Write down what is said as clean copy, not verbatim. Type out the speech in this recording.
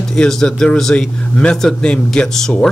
Is that there is a method named getSource.